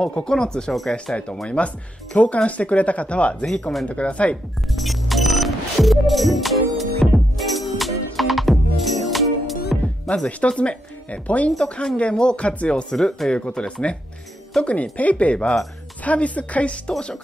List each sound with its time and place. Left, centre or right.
0.0 s speech: left
1.6 s speech: left
4.6 s music: centre
10.0 s speech: left
12.0 s speech: left
12.9 s speech: centre
13.3 s speech: left